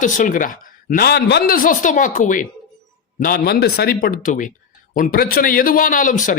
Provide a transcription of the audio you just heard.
சொல்கிறார், நான் வந்து சொஸ்தமாக்குவேன், நான் வந்து சரிப்படுத்துவேன். உன் பிரச்சனை எதுவானாலும் சரி.